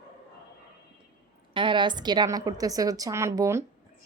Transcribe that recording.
আর আজকে রান্না করতেছে হচ্ছে আমার বোন।